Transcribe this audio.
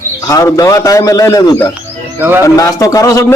હારું, દવા ટાઈમે લઈ લેજો તાર. દવા. અને નાસ્તો કરો છો કે?